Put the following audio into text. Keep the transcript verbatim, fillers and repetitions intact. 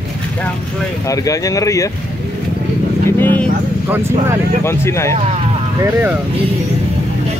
Harganya ngeri ya. Ini konsina nih. Konsina ya. Steril mini.